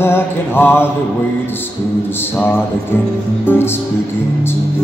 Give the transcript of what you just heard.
I can hardly wait to school to start again. It's beginning to.